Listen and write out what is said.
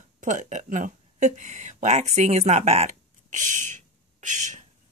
No. Waxing is not bad.